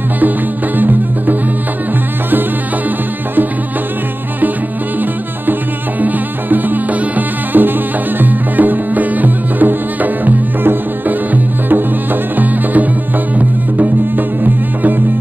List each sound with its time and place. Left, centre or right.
0.7 s music: right
5.5 s music: right